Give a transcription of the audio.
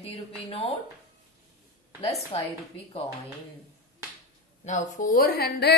Rupee note plus 5 rupee coin. Now 400.